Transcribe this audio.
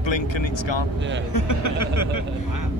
Blink and it's gone. Yeah. Wow.